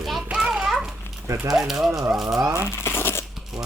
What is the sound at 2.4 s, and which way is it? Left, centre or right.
Speech, right.